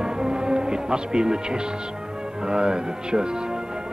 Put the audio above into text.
It must be in the chests. Aye, the chests.